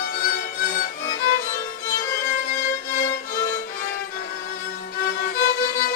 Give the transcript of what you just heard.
(no speech)